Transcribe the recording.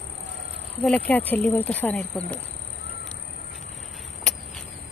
ഇതിലൊക്കെ ആ ചെല്ലി പോലത്തെ സാധനം ഇരിപ്പുണ്ട്.